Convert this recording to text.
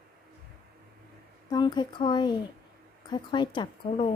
ต้องค่อยๆค่อยๆจับเขาลง